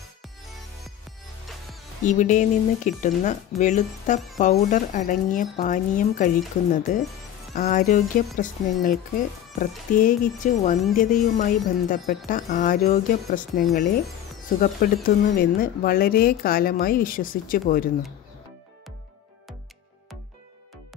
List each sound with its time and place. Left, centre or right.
2.0 s speech: left